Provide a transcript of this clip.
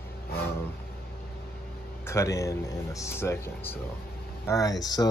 cut in a second. So, all right, so